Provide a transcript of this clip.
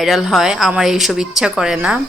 Viral হয়, আমার এইসব ইচ্ছা করে না।